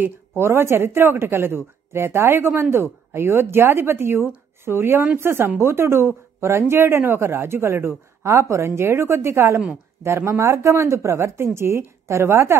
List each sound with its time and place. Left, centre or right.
0.4 s speech: right